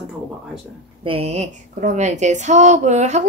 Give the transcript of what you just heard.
괜찮다고 봐야죠. 네. 그러면 이제 사업을 하고